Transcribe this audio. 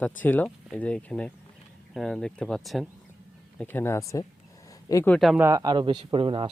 ছিল, এই যে এখানে দেখতে পাচ্ছেন এখানে আছে। এই কুড়িটা আমরা আরো বেশি পরিমাণে।